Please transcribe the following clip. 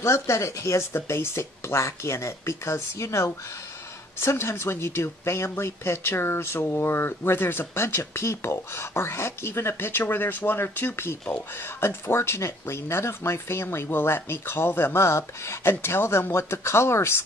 Love that it has the basic black in it because, you know, sometimes when you do family pictures or where there's a bunch of people, or heck, even a picture where there's one or two people, unfortunately, none of my family will let me call them up and tell them what the color